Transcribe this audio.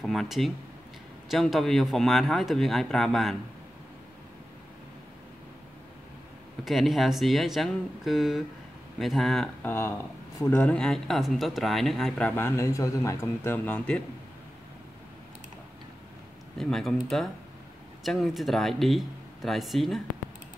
Formatting អញ្ចឹងបន្ទាប់ពីយើង format ហើយទើបយើងអាចប្រើបាន។ OK នេះ healthy ហើយអញ្ចឹងគឺមានថាអឺ folder ហ្នឹងអាចសំទោស drive ហ្នឹងអាចប្រើបានលើចូលទៅ my computer ម្ដងទៀតនេះ my computer អញ្ចឹងជា drive D drive C ណា។